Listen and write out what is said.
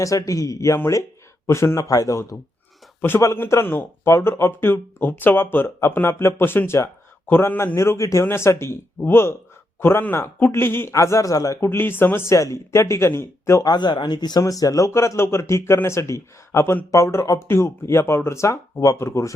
यासाठीही यामुळे पशूंना फायदा होतो. पशुपालक मित्रांनो, पावडर ऑप्टिहुपचा वापर आपण आपल्या पशूंच्या खुरांना निरोगी ठेवण्यासाठी व खुरांना कुठलीही आजार झाला, कुठलीही समस्या आली, त्या ठिकाणी तो आजार आणि ती समस्या लवकरात लवकर ठीक करण्यासाठी आपण पावडर ऑप्टिहुप या पावडरचा वापर करू शकतो.